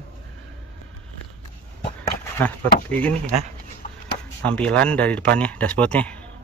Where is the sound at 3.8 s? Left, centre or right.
Left.